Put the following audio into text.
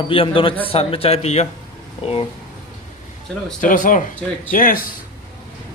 अभी हम दोनों साथ में चाय पिएगा और चलो, चलो sir, cheers.